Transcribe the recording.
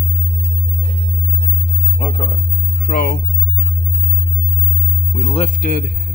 Okay, so we lifted